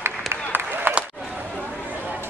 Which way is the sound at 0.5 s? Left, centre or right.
Right.